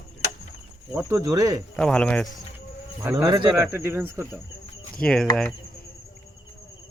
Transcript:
অত জোরে। তা ভালো মেরেছে। ভালো মেরেছে এটা। একটা ডিফেন্স করতাম। কি হয়ে যায়।